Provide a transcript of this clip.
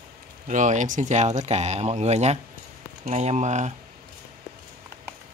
Rồi em xin chào tất cả mọi người nhé. Hôm nay em.